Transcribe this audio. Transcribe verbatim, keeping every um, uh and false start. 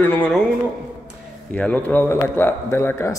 Número uno, y al otro lado de la, de la casa.